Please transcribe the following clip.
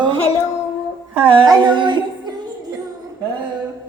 Hello. Hi. Hello, nice to meet you.